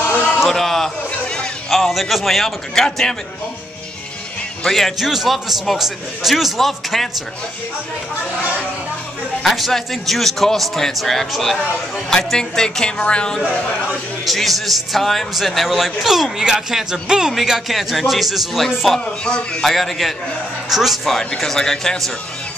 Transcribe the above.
But, oh, there goes my yarmulke. God damn it. But yeah, Jews love to smoke. Jews love cancer. Actually, I think Jews caused cancer, actually. I think they came around Jesus' times and they were like, boom, you got cancer. Boom, you got cancer. And Jesus was like, fuck, I gotta get crucified because I got cancer.